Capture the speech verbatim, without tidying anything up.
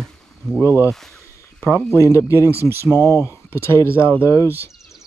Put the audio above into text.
We'll uh, probably end up getting some small potatoes out of those.